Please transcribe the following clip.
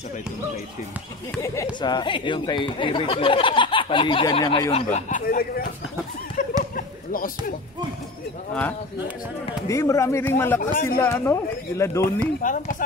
Sa ito nakaitim. Sa yung kay Eric na paliga niya ngayon ba? Lakas pa. Ha? Hindi, marami ring malakas sila ano, sila Donnie.